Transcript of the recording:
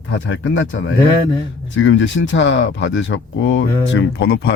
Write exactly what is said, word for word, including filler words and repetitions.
다 잘 끝났잖아요. 네네. 지금 이제 신차 받으셨고 네. 지금 번호판.